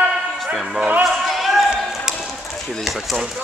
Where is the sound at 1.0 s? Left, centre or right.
Centre.